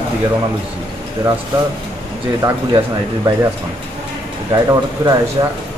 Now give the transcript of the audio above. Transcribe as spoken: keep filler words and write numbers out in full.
দিকে রওনা লইছি, তো রাস্তার যে দাগগুলি আছে না, এটির বাইরে আসলাম। গাড়িটা হঠাৎ করে এসে।